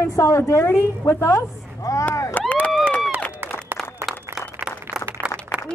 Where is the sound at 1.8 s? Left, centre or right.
Left.